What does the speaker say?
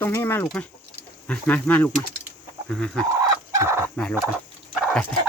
ตรงนี้มาลูกมา มา มา มาลูกมา มา มา มาลูกมา ไป ไป